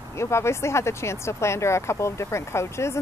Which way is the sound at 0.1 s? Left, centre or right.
Left.